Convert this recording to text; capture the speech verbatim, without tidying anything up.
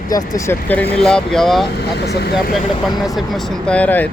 जास्त शेतकऱ्यांनी लाभ घ्यावा. आता सध्या आपल्याकडे पन्नास एक मशीन तयार आहेत.